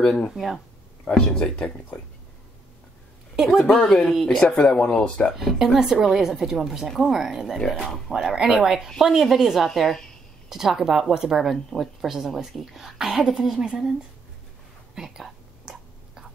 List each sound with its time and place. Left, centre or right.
0.0 s speech: centre
0.3 s a woman's voice: centre
1.0 s speech: centre
3.7 s speech: centre
5.3 s a woman's voice: centre
7.5 s speech: centre
8.1 s a woman's voice: centre
10.5 s a woman's voice: centre
15.0 s whispering: centre